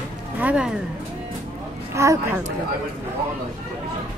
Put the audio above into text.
아이고, 아이고. 아이고, 아이고.